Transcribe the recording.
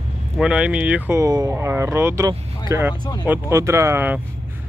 Bueno, ahí mi viejo agarró otro, otra.